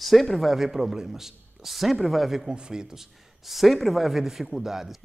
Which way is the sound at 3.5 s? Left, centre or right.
Centre.